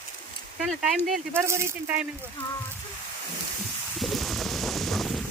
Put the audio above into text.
त्यांना टाइम देईल ते बरोबर येतील टायमिंगवर. हा.